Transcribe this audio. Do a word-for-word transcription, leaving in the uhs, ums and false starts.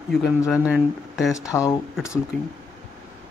You can run and test how it's looking.